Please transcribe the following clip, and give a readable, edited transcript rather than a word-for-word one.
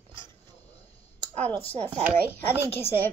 I love Snow Fairy. I didn't kiss it.